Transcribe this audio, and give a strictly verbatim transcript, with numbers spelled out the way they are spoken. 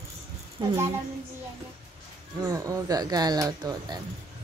Gagalaw ng siya niya. Oo, gagalaw to tan.